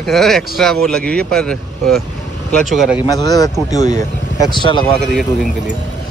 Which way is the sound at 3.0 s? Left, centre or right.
Centre.